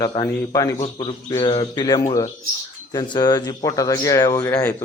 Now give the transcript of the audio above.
आणि पाणी भरपूर पिल्यामुळं त्यांचं जे पोटाचा गेळ्या वगैरे आहे तो.